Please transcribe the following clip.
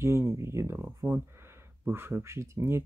Видеодомофон, бывшее общежитие нет.